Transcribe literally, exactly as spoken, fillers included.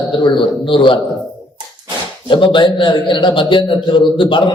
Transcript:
திருவள்ளுவர். இன்னொரு வார்த்தை, ரொம்ப பயந்துடாதீங்க. என்னடா மத்தியான நேரத்தில் இவர் வந்து பாடம்.